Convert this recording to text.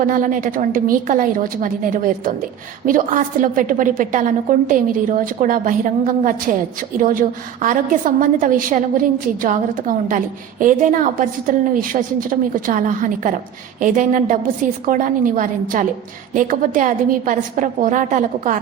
కొనాలనేటటువంటి మీ కల ఈరోజు మరి నెరవేరుతుంది. మీరు ఆస్తిలో పెట్టుబడి పెట్టాలనుకుంటే మీరు ఈరోజు కూడా బహిరంగంగా చేయొచ్చు. ఈరోజు ఆరోగ్య సంబంధిత విషయాల గురించి జాగ్రత్తగా ఉండాలి. ఏదైనా అపరిచితులను విశ్వసించడం మీకు చాలా హానికరం. ఏదైనా డబ్బు తీసుకోవడాన్ని నివారించాలి. లేకపోతే అది మీ పరస్పర పోరాటాలకు.